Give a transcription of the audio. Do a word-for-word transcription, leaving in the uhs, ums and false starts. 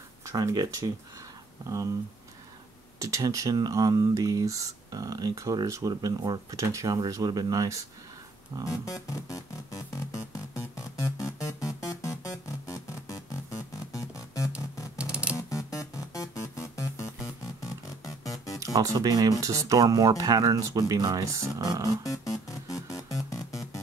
Trying to get to. Um, detention on these uh, encoders would have been, or potentiometers would have been nice. Um, also, being able to store more patterns would be nice. Uh,